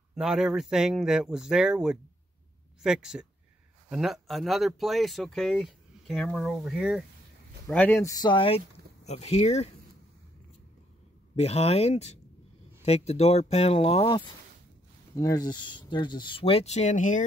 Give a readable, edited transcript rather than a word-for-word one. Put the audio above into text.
Not everything that was there would fix it. Another place, okay, camera over here, right inside of here, behind, take the door panel off, and there's a switch in here.